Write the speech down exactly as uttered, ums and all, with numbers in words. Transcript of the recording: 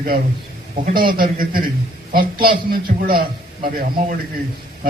గారు ఒకటవ తరగతి ఫస్ట్ క్లాస్ నుంచి కూడా మరి అమ్మఒడికి.